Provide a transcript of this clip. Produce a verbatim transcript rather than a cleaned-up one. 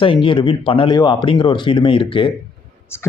எங்கேயும் ரிவீல் பண்ணலையோ அப்படிங்கிற ஒரு ஃபீலுமே இருக்குது.